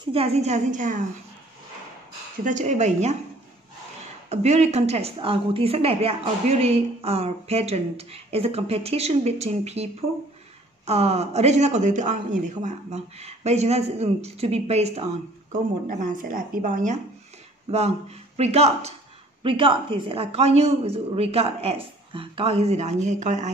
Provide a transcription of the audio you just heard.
Xin chào, xin chào, xin chào. Chúng ta chữa bài 7 nhé. A beauty contest, cuộc thi sắc đẹp đấy ạ. A beauty pageant is a competition between people. Ở đây chúng ta có giới từ on, nhìn thấy không ạ? Vâng. Bây giờ chúng ta sẽ dùng to be based on. Câu 1 đáp án sẽ là B boy nhé. Vâng. Regard. Regard thì sẽ là coi như, ví dụ regard as, coi cái gì đó như coi ai.